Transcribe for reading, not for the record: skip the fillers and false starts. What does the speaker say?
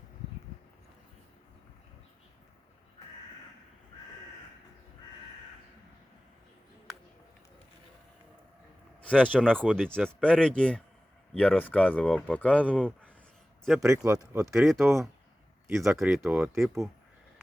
Все, що знаходиться спереді, я розказував, показував. Це приклад відкритого і закритого типу.